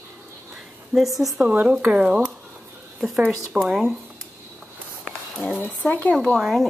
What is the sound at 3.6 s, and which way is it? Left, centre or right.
Speech, centre.